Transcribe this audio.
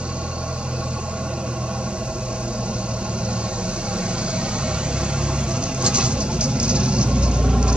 (no speech)